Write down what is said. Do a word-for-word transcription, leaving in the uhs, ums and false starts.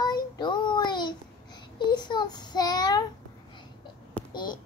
Dois. Isso ser.